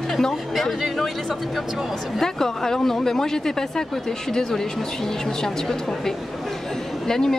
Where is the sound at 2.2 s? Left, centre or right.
Centre.